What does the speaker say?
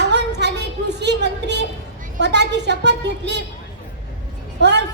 52 साली कृषी मंत्री पदाची शपथ घेतली. व.